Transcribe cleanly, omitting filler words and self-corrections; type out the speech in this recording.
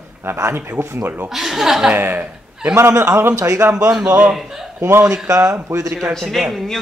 많이 배고픈 걸로. 네. 웬만하면 그럼 저희가 한번 뭐 고마우니까 보여드릴게 할 텐데. 진행 능력.